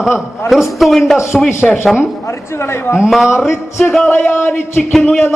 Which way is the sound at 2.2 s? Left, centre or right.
Left.